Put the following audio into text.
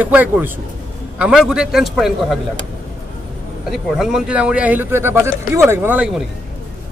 দেখুৱাই কৰিছোঁ। আমাৰ গোটেই ট্ৰেন্সপাৰেণ্ট কথাবিলাক। আজি প্ৰধানমন্ত্ৰী ডাঙৰীয়া আহিলেতো এটা বাজেট থাকিব লাগিব, নালাগিব নেকি?